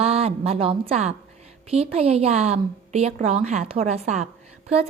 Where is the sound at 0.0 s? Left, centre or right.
Right.